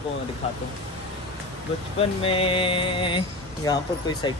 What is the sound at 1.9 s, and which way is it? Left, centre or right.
Speech, centre.